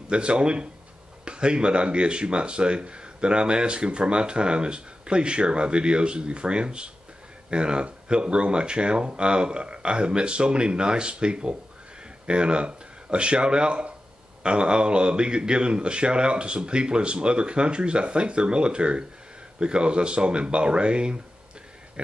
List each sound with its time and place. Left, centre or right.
0.1 s speech: right